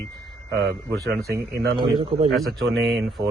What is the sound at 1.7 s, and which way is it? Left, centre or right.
Speech, centre.